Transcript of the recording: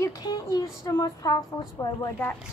You can't use the most powerful spellboard. That's